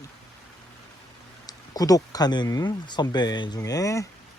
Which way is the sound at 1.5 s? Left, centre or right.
Centre.